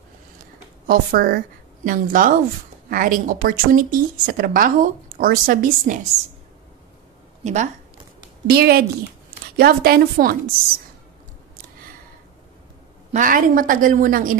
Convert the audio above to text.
Offer ng love, maaaring opportunity sa trabaho or sa business. Diba? Be ready. You have Ten of Wands. Maaaring matagal mo nang